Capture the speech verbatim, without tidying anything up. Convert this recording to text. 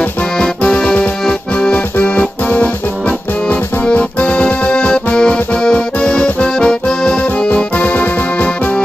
(no speech)